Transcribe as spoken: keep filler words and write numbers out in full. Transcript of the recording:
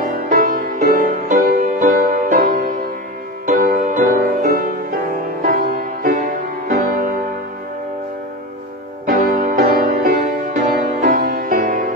(no speech)